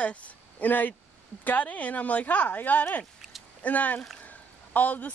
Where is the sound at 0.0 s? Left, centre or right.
Left.